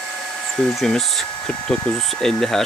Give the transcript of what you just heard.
Sürücümüz 49-50 Hz.